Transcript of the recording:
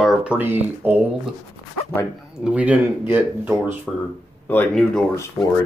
Are pretty old. Like, we didn't get doors for, like, new doors for it.